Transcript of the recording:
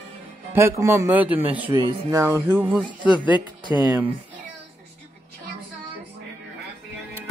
Pokemon Murder Mysteries. Now, who was the victim?